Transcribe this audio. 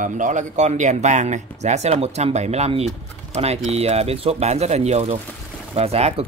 Đó là cái con đèn vàng này, giá sẽ là 175.000. Con này thì bên shop bán rất là nhiều rồi và giá cực.